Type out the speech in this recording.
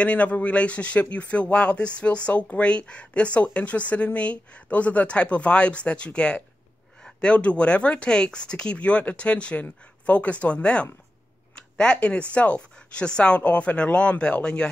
Beginning of a relationship, you feel, wow, this feels so great. They're so interested in me. Those are the type of vibes that you get. They'll do whatever it takes to keep your attention focused on them. That in itself should sound off an alarm bell in your